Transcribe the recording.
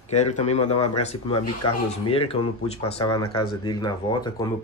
Quero também mandar um abraço aí pro meu amigo Carlos Meira, que eu não pude passar lá na casa dele na volta, como eu